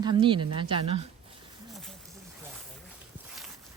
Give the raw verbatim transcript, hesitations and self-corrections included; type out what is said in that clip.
ทำนี่น่ะนะจ้ะเนาะ